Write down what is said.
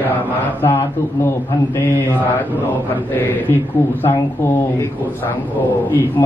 สาธุโน ภันเต สาธุโน ภันเต ภิกขุสังโฆ ภิกขุสังโฆ อิม